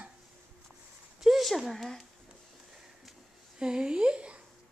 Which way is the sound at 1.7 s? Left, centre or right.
Centre.